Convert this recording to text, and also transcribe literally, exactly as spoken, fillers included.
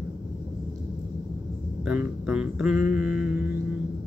Bum, bum, bum.